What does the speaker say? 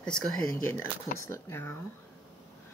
Let's go ahead and get an up-close look now.